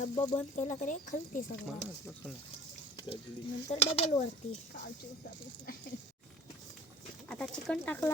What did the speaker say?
डब्बा बंद केला का रे खलते सगळं. नंतर डबल वरती. आता चिकन टाकला.